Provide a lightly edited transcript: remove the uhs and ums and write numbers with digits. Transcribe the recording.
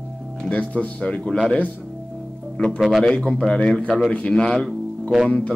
De estos auriculares. Lo probaré y compararé el cable original contra